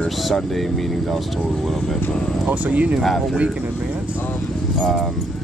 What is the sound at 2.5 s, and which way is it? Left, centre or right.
Speech, right.